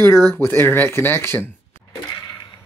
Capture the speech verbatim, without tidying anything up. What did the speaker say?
With internet connection.